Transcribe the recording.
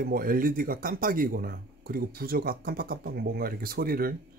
뭐 LED가 깜빡이거나 그리고 부저가 깜빡깜빡 뭔가 이렇게 소리를